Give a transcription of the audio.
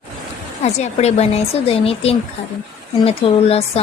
આજે આપણે બનાવીશું દહીંની તીન ખારી. એમાં થોડું લસણ.